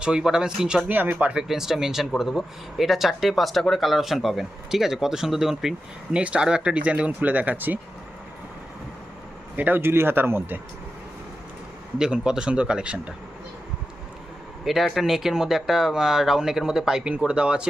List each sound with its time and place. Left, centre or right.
0.0 s speech: centre
0.9 s speech: right
1.3 s speech: centre
6.1 s speech: centre
9.6 s speech: right
11.9 s speech: centre
14.6 s speech: centre